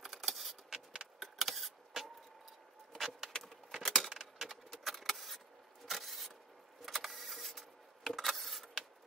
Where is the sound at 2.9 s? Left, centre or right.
Centre.